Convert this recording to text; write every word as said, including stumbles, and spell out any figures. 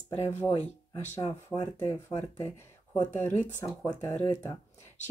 Spre voi, așa foarte, foarte hotărât sau hotărâtă. Și